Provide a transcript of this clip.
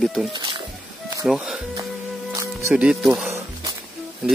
Biton, no? So dito.